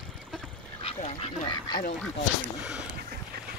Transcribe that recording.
So, no, I don't think I'll be making this.